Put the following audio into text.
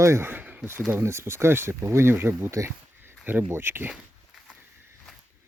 Ось сюди вниз спускаєшся, повинні вже бути грибочки.